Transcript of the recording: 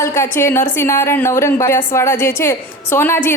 છે, નરસિંહ નારાયણ નવરંગ વ્યાસવાળા જે છે, સોનાજી.